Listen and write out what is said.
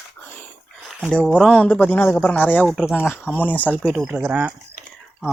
அந்த உரம் வந்து பார்த்திங்கன்னா அதுக்கப்புறம் நிறையா விட்ருக்காங்க. Ammonium sulphate விட்ருக்குறேன்.